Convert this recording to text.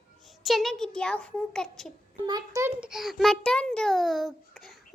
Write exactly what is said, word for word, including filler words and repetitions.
ಚೆನ್ನಾಗಿದೆಯಾ ಹೂ ಕರ್ಚಿಪ್? ಮತ್ತೊಂದು ಮತ್ತೊಂದು.